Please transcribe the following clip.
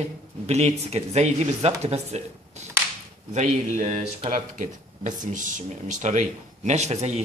Plates كده زي دي بالظبط، بس زي الشوكولاتة كده، بس مش طرية، ناشفة زي.